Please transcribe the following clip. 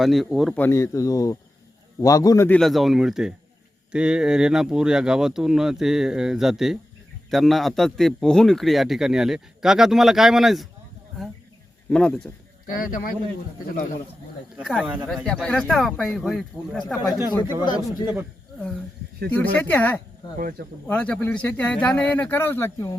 आणि ओर पाणी जो वाघू नदीला जाऊन मिळते, ते रेणापूर या गावातून ते जाते. त्यांना आता ते पोहून इकडे या ठिकाणी आले. काका, तुम्हाला काय म्हणायचं? म्हणा त्याच्यात. काय रस्ता पाहिजे होय, रस्ता पाहिजे. तिकडे शेती आहे, वळाच्या पलीकडे शेती आहे, जाणं येणं करावंच लागते हो.